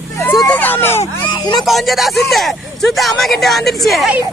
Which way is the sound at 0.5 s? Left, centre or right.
Left.